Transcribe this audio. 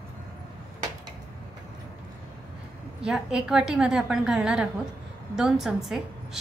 या एक वाटीमध्ये आपण घालणार आहोत 2 चमचे.